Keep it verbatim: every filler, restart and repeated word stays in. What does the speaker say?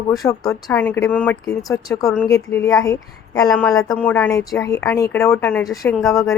बघू शकतो, छान इकडे मी मटकी स्वच्छ करून घेतलेली आहे. याला मला तर मोड आणायची आहे आणि इकडे वाटाण्याच्या शेंगा वगैरे.